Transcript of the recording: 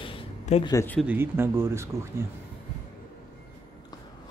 Также отсюда вид на горы с кухни.